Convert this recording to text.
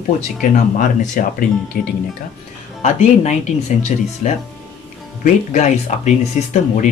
சிக்கனாக மாறுனுச்சு அப்படின்னு கேட்டிங்கனாக்கா, அதே 19th சென்ச்சுரிஸில் wait guys அப்படின்னு சிஸ்டம் ஓடி.